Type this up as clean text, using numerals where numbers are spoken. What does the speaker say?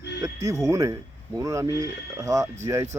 तर ती होऊ नये म्हणून आम्ही हा GIचा.